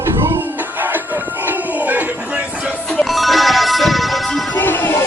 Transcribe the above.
Act a fool. Hey, if you ain't just style, say what you fool.